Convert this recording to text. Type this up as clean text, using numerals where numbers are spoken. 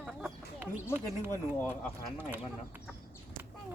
มันก็นึกว่าหนูเอาอาหารมาให้มันเนาะ